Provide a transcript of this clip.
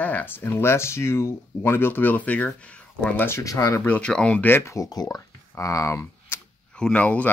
Unless you want to build the Build-A-Figure, or unless you're trying to build your own Deadpool Corps. Who knows?